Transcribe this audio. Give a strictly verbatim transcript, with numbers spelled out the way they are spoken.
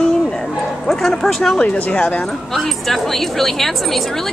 And what kind of personality does he have, Anna? Well, he's definitely, he's really handsome. He's a really